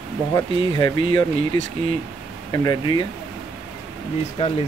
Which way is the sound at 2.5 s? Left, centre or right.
Centre.